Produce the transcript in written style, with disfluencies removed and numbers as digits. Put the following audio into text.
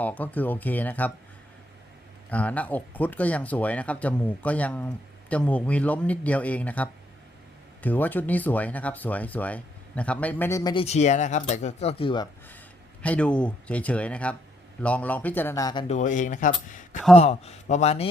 อกก็คือโอเคนะครับ หน้าอกครุฑก็ยังสวยนะครับ จมูกก็ยังจมูกมีล้มนิดเดียวเองนะครับ ถือว่าชุดนี้สวยนะครับ สวยสวยนะครับ ไม่ได้เชียร์นะครับ แต่ก็คือแบบ ให้ดูเฉยๆนะครับ ลองพิจารณากันดูเองนะครับ ก็ประมาณนี้